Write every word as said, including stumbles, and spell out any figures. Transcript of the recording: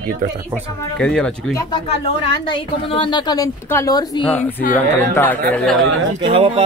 Quito estas cosas. ¿Qué día la chiquilín? Ya está calor anda ahí, ¿cómo no anda calor si? Ah, sí, gran calentada que.